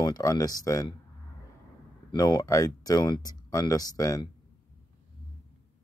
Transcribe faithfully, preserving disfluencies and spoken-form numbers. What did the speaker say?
Understand. No, I don't understand.